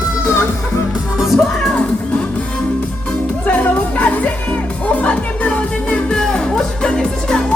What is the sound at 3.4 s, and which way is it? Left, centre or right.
Music, left.